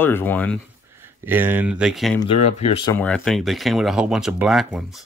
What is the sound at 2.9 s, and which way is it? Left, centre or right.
Speech, centre.